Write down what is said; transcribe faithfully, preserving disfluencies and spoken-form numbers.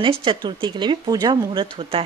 गणेश चतुर्थी के लिए भी पूजा मुहूर्त होता है।